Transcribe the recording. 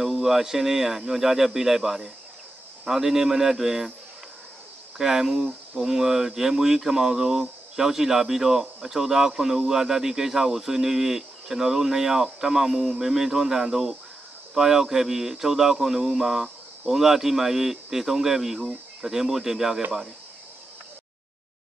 ဦးအားရှင်းလင်းရန်ညွှန်ကြားချက်ပေးလိုက်ပါတယ်။နောက်တနေ့မနက်တွင်ခရိုင်မှူးဗိုလ်မှူးရဲမှူးကြီးခင်မောင်စိုးရောက်ရှိလာပြီးတော့အချုပ်သား7ဦးအားသတ်သည့်ကိစ္စကိုဆွေးနွေး၍ကျွန်တော်တို့နှစ်ယောက်တပ်မမှူးမင်းမင်းထွန်းထံသို့သွားရောက်ခဲ့ပြီးအချုပ်သား7ဦးမှာဗုံးစထိမှန်၍သေဆုံးခဲ့ပြီဟုသတင်းပို့တင်ပြခဲ့ပါတယ်။